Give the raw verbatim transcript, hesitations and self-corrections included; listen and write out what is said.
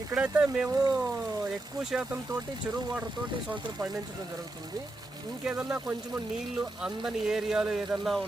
ఇక్కడైతే మేము ఎక్కువ శాతం తోటి చెరువు వాటర్ తోటి ఈ సంవత్సరం పండించడం జరుగుతుంది. ఇంకేదన్నా కొంచెం నీళ్లు అందని ఏరియాలో ఏదన్నా.